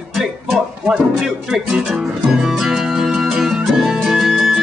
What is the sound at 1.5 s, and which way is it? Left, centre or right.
Music, centre.